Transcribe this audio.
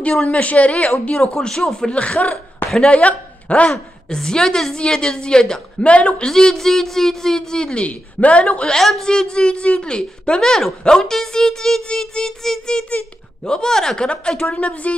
ديروا المشاريع وديروا كل شيء، وفي الآخر حنايا ها زيادة زيادة زيادة، مالو زيد زيد زيد زيد زيد لي، مالو عام زيد زيد زيد لي، مالو اودي زيد زيد زيد زيد زيد زيد زيد، وبارك راه بقيتو علينا بزيد.